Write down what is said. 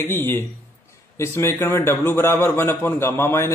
कि ये इस समीकरण में W बराबर 1 अपॉन गामा minus.